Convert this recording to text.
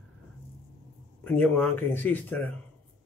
Andiamo anche a insistere.